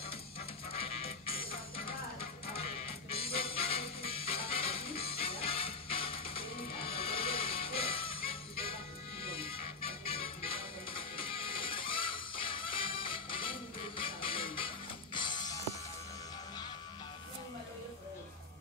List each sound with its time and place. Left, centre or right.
0.7 s music: centre